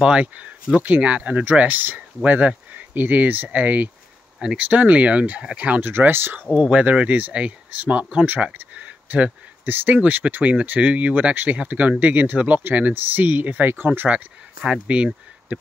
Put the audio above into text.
By looking at an address, whether it is an externally owned account address or whether it is a smart contract. To distinguish between the two, you would actually have to go and dig into the blockchain and see if a contract had been